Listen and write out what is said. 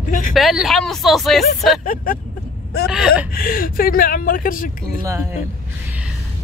فيها اللحم والصوصيص. فين ما يعمر كرشك. الله.